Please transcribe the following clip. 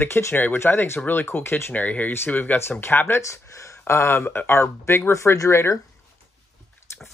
The kitchen area, which I think is a really cool kitchen area here. You see we've got some cabinets, our big refrigerator,